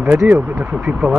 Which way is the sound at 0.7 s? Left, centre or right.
Centre.